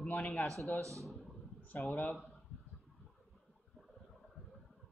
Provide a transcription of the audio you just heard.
Good morning, Ashutosh, Saurabh.